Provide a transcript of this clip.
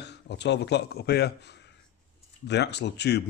or 12 o'clock up here, the axle tube